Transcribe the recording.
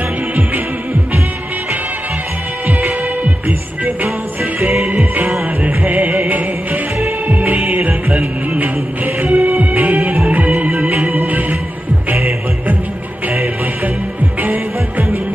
इसके वास्ते निसार है मेरा तन मेरा मन। ऐ वतन, ऐ वतन, ऐ वतन।